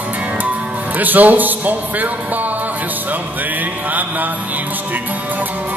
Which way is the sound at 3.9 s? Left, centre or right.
Right.